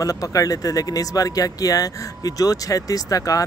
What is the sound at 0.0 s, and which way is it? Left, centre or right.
Speech, left.